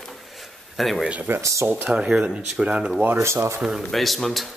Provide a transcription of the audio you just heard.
Anyways, I've got salt out here that needs to go down to the water softener in the basement.